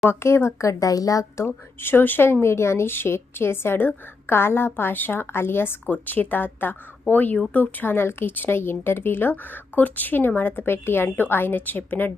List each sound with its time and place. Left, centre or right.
0.1 s speech: left
0.7 s a woman's voice: left
1.5 s speech: left